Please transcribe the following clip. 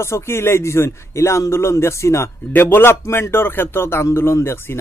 চকি হিলাই দিছইন, ইলা আন্দোলন দেখছি না। ডেভেলপমেন্টর ক্ষেত্রত আন্দোলন দেখছি না।